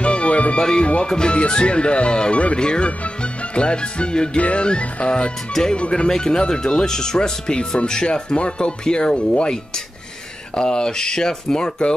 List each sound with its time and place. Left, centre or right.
0.0 s music: left
0.6 s speech: left
2.3 s speech: left
2.6 s speech: left
4.4 s speech: left
4.6 s speech: left
6.0 s speech: left
10.5 s speech: left